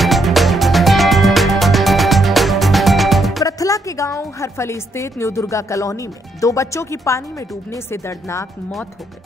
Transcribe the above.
प्रथला के गांव हरफली स्थित न्यू दुर्गा कॉलोनी में दो बच्चों की पानी में डूबने से दर्दनाक मौत हो गई।